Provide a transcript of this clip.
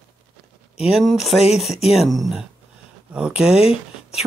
In faith in. Okay?